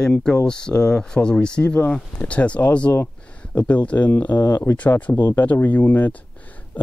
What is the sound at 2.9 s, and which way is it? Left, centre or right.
Speech, left.